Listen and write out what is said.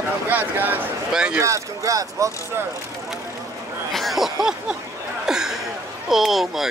Congrats, guys. Thank you. Congrats, congrats. Well deserved. Oh my.